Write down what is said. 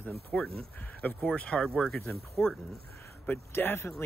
Important. Of course, hard work is important, but definitely.